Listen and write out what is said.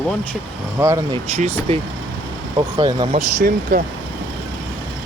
Салончик гарний, чистий, охайна машинка.